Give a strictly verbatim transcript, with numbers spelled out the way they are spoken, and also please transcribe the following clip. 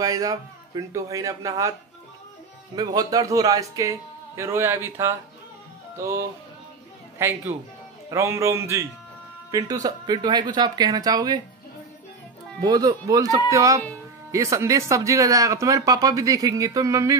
भाई साहब पिंटू भाई ने अपना हाथ में बहुत दर्द हो रहा है इसके, ये रोया भी था, तो thank you Rom Rom ji. Pintu Pintu भाई कुछ आप कहना चाहोगे? बोल बोल सकते हो आप। ये संदेश सब जगह जाएगा, तुम्हारे पापा भी देखेंगे, तो मम्मी।